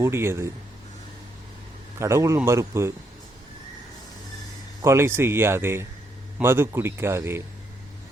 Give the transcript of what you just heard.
கூடியது. கடவுள் மறுப்பு, கொலை செய்யாதே, மது குடிக்காதே.